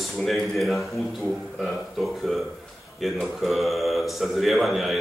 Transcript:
Su negdje na putu tog jednog sazrijevanja.